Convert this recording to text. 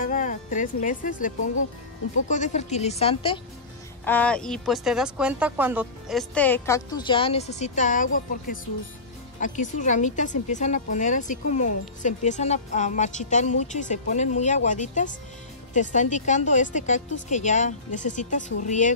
Cada 3 meses le pongo un poco de fertilizante. Y pues te das cuenta cuando este cactus ya necesita agua, porque aquí sus ramitas se empiezan a poner así como se empiezan a marchitar mucho y se ponen muy aguaditas. Te está indicando este cactus que ya necesita su riego.